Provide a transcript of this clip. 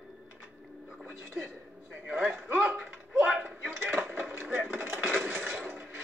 Look what you did. Stan, you all right? Look what you did! There.